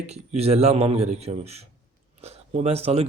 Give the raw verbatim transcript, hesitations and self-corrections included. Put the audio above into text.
yüz elli almam gerekiyormuş. Ama ben salı